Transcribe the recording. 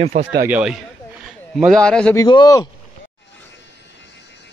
First आ गया भाई, मजा आ रहा है सभी को।